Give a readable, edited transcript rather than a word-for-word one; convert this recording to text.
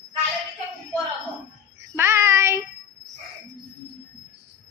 By.